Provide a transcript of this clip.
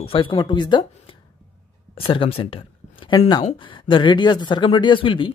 5 comma 2 is the circumcenter. And now the radius, the circumradius will be